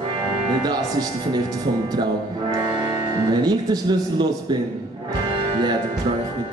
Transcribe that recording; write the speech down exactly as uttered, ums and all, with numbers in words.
Weil das ist der Vernichter vom Traum. Und wenn ich der Schlüssel los bin, ja, dann trau ich mich.